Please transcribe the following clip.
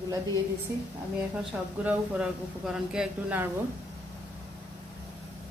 দিয়ে দিছি। আমি এখন সবগুলো উপকরণকে একটু নাড়ব।